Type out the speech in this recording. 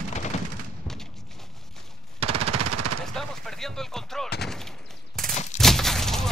Estamos perdiendo el control.